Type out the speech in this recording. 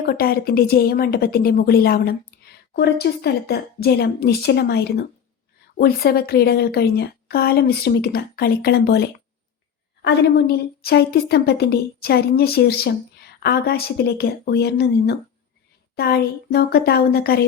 കൊട്ടാരത്തിന്റെ ജയമണ്ഡപത്തിന്റെ മുകളിലാവണം കുറച്ചു സ്ഥലത്ത് ജലം നിശ്ചലമായിരുന്നു. ഉത്സവ ക്രീഡകൾ കഴിഞ്ഞ് കാലം വിശ്രമിക്കുന്ന കളിക്കളം പോലെ. അതിനു മുന്നിൽ ചൈത്യസ്തംഭത്തിന്റെ ചരിഞ്ഞ ശീർഷം ആകാശത്തിലേക്ക് ഉയർന്നു നിന്നു. താഴെ നോക്കത്താവുന്ന കരയുടെ.